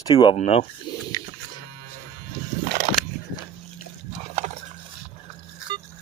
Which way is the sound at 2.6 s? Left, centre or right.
Right.